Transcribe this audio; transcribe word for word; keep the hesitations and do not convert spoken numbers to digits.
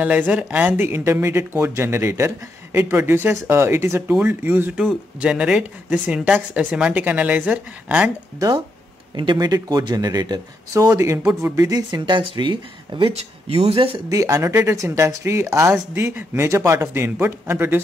Analyzer and the intermediate code generator. It produces, uh, it is a tool used to generate the syntax, uh, semantic analyzer and the intermediate code generator. So the input would be the syntax tree, which uses the annotated syntax tree as the major part of the input and produces